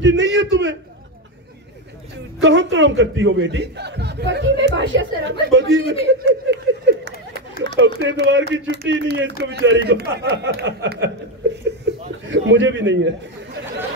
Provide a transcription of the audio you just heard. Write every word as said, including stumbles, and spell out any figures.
नहीं है तुम्हें? कहाँ काम करती हो बेटी? बग्गी में बादशाह सलामत। बग्गी में। हफ्ते इतवार की छुट्टी नहीं है इसको बेचारी को। मुझे भी नहीं है।